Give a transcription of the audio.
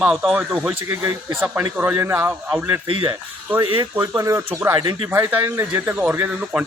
આવતા હોય તો હોઈ શકે કે પેશાબ પાણી કરવા જઈને આ આઉટલેટ થઈ જાય, તો એ કોઈ પણ છોકરો આઈડેન્ટિફાય થાય ને જે તે ઓર્ગેનાઇઝેશનનું.